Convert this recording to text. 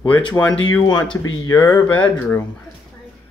Which one do you want to be your bedroom? This one.